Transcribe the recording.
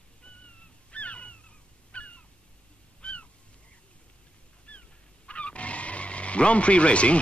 Grand Prix racing